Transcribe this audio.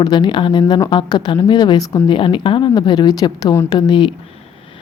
ఆ నిందను అక్క తన మీద వేసుకుంది అని ఆనంద భైరవి చెప్తూ ఉంటుంది.